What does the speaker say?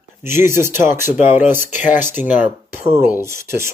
Jesus talks about us casting our pearls to